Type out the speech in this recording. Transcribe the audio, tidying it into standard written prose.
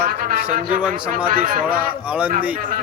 संजीवन समाधी सोहळा आळंदी.